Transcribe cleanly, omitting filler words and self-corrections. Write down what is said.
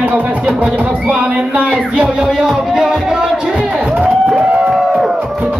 Кастет против Swan Nice. Йоу-йоу-йоу, делай громче!